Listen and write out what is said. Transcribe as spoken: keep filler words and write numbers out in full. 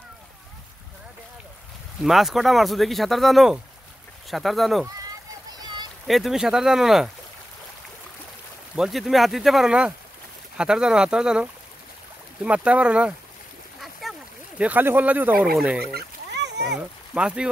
মাছ কটা মারছো দেখি? সাঁতার জানো? সাঁতার জানো? এই তুমি সাঁতার জানো না? বলছি তুমি হাত দিতে পারো না? সাঁতার জানো? সাঁতার জানো? তুমি মারতে পারো না? তে খালি খোল্লা দিও তো করবো নে। মাছ।